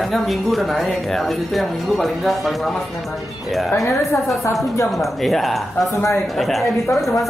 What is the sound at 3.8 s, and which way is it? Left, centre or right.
Speech, left.